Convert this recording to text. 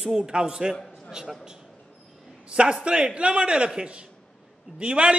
શું ઉઠાવશે? છઠ. શાસ્ત્ર એટલા માટે લખે છે, દિવાળી.